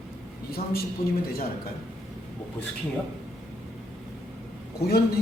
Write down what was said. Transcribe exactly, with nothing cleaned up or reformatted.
이십, 삼십 분이면 되지 않을까요? 뭐 버스킹이야? 공연.